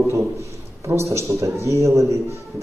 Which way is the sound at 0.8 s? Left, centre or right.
Right.